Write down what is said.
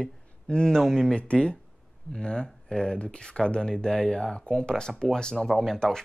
não me meter, né? Do que ficar dando ideia, ah, compra essa porra, senão vai aumentar os